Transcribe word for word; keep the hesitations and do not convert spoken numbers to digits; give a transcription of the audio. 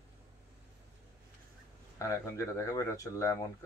আর এখন যেটা দেখাবো এটা হচ্ছে লেমন।